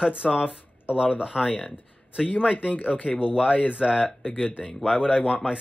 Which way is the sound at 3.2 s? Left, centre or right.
Right.